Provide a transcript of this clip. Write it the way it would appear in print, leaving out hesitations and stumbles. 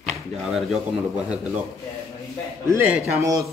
Ya a ver yo cómo lo puedo hacer de loco. Les echamos.